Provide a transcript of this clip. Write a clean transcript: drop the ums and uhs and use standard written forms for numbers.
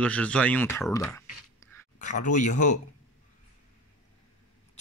这个是专用头的，卡住以后。